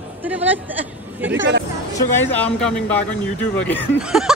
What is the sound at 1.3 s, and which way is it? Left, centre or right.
Speech, right.